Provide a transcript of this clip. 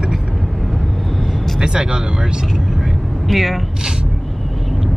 They said go to the emergency room, right? Yeah.